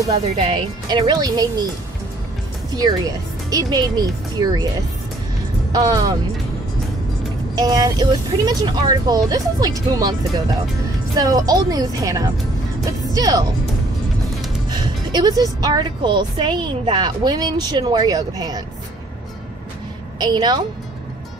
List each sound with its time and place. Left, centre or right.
0.0 s speech: right
3.4 s a woman's voice: centre
5.7 s speech: centre
7.5 s a woman's voice: centre
11.1 s a woman's voice: centre
12.8 s music: centre
14.7 s a woman's voice: centre
20.2 s speech: centre